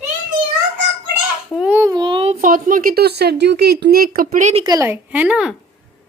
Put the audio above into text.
ओ वाह, फातिमा के तो सर्दियों के इतने कपड़े निकल आए है ना।